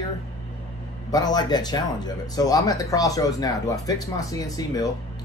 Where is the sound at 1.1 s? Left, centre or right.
Centre.